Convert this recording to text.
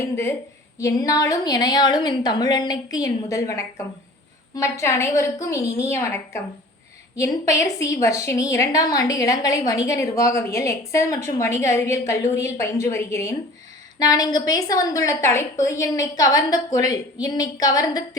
5. என்னாலும் எனையாளும் என் தமிழன்னைக்கு என் முதல் வணக்கம். மற்ற அனைவருக்கும் என் இனிய வணக்கம். என் பெயர் சி. வர்ஷினி. 2ஆம் ஆண்டு இளங்கலை வணிக நிர்வாகவியல், எக்ஸல் மற்றும் வணிக அறிவியல் கல்லூரியில் பயின்று வருகிறேன். நான் இங்கு பேச வந்துள்ள தலைப்பு என்னை கவர்ந்த குறள், என்னை கவர்ந்த.